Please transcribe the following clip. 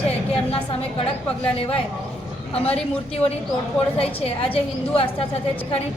છે કે એમના સામે કડક પગલાં લેવાય. અમારી મૂર્તિઓની તોડફોડ થઈ છે. આજે હિન્દુ આસ્થા સાથે છેડખાની.